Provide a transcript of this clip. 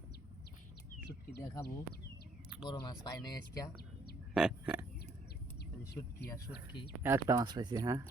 শুটকি দেখাবো, বড় মাছ পাই নাই আজকে। শুটকি আর শুটকি। একটা মাছ পাইছি। হ্যাঁ।